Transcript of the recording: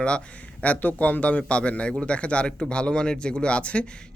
এত কম দামে পাবেন না। এগুলো দেখা যায় আরেকটু ভালো মানের যেগুলো আছে।